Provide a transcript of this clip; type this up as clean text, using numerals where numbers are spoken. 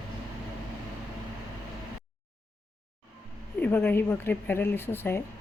हे बघा, ही बकरी पॅरालिसिस आहे.